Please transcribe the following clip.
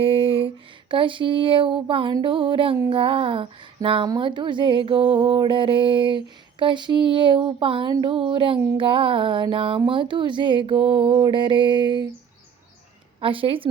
कशी येऊ पांडुरंगा, नाम तुझे गोड रे. कशी येऊ पांडुरंगा, नाम तुझे गोड रे. असेच.